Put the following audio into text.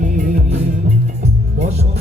বসন্ত।